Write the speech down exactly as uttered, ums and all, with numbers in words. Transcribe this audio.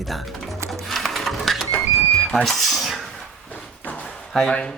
아이씨. Hi.